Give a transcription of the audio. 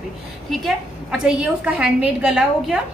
ठीक है। अच्छा, ये उसका हैंडमेड गला हो गया।